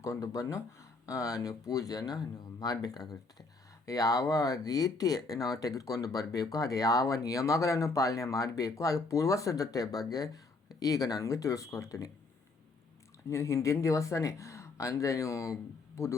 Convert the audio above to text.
ಕೊಂಡು ಬಂದು ನೀವು ಪೂಜೆಯನ್ನು ನೀವು ಮಾಡಬೇಕಾಗಿರ್ತದೆ. ಯಾವ ರೀತಿ ನಾವು ತೆಗೆದುಕೊಂಡು ಬರಬೇಕು, ಹಾಗೆ ಯಾವ ನಿಯಮಗಳನ್ನು ಪಾಲನೆ ಮಾಡಬೇಕು, ಹಾಗೆ ಪೂರ್ವ ಸಿದ್ಧತೆ ಬಗ್ಗೆ ಈಗ ನನಗೆ ತಿಳಿಸ್ಕೊಡ್ತೀನಿ. ನೀವು ಹಿಂದಿನ ದಿವಸನೇ, ಅಂದರೆ ನೀವು.